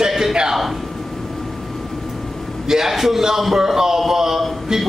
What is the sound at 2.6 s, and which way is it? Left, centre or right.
A man's voice, centre.